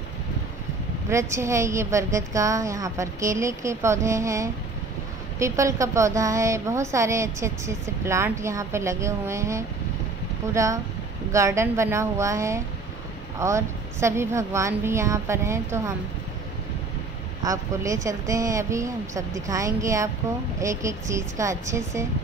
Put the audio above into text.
वृक्ष है ये बरगद का, यहाँ पर केले के पौधे हैं, पीपल का पौधा है, बहुत सारे अच्छे अच्छे से प्लांट यहाँ पे लगे हुए हैं। पूरा गार्डन बना हुआ है और सभी भगवान भी यहाँ पर हैं। तो हम आपको ले चलते हैं, अभी हम सब दिखाएंगे आपको एक एक चीज़ का अच्छे से।